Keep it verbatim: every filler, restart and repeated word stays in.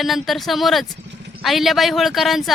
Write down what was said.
नंतर समोरच अहिल्याबाई होळकरांचा.